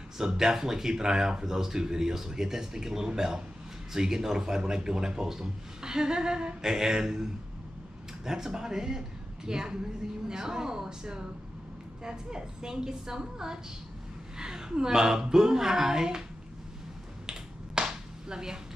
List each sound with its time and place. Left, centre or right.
0.2 s speech: centre
8.3 s speech: centre
17.3 s finger snapping: centre